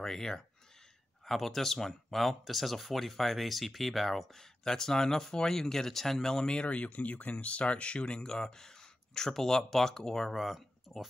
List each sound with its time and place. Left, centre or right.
0.0 s speech: centre
6.4 s speech: left; by 11.1 s centre